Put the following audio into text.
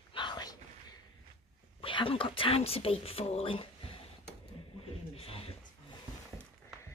Molly, we haven't got time to be falling. Look at the end of this advert.